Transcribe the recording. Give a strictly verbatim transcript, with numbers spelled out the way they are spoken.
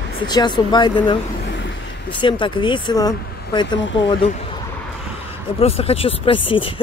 Сейчас у Байдена. И всем так весело по этому поводу. Я просто хочу спросить.